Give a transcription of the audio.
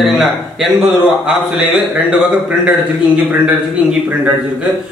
சரிங்களா? 80 ரூபா of sleeve. ரெண்டு பக்கம் பிரிண்ட் அடிச்சிருக்கு, இங்கேயும் பிரிண்ட் அடிச்சிருக்கு, இங்கேயும் பிரிண்ட் அடிச்சிருக்கு.